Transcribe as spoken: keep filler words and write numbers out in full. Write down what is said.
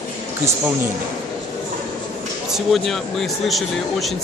К исполнению. Сегодня мы слышали очень.